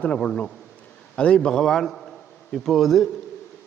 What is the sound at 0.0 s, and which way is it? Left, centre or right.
A man's voice, left.